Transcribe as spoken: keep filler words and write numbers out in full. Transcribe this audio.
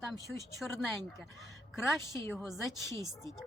Там щось чорненьке. Краще його зачистіть.